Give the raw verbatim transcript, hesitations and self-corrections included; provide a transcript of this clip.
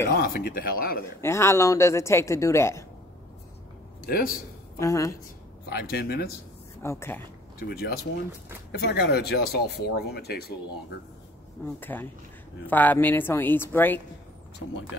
Off and get the hell out of there. And how long does it take to do that? This? Uh-huh. Five, ten minutes. Okay. To adjust one. If I gotta adjust all four of them, it takes a little longer. Okay. Yeah. Five minutes on each brake? Something like that.